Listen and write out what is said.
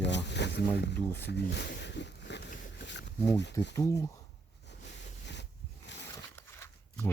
Я знайду свій мультитул.